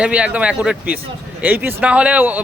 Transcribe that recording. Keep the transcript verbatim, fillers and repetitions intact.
Heavy একদম accurate piece. এই piece না হলে।